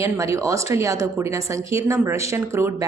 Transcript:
మరియు ఆస్ట్రేలియాతో కూడిన సంకీర్ణం Russian crude.